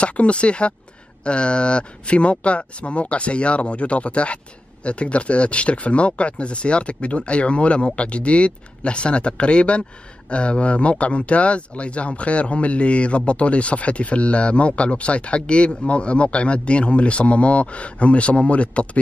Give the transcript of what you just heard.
أنصحكم نصيحة، في موقع اسمه موقع سيارة موجود رابطه تحت، تقدر تشترك في الموقع، تنزل سيارتك بدون اي عمولة. موقع جديد له سنة تقريبا، موقع ممتاز، الله يجزاهم خير، هم اللي ضبطوا لي صفحتي في الموقع، ال website حقي، موقع عماد الدين، هم اللي صمموه، هم اللي صمموا لي التطبيق.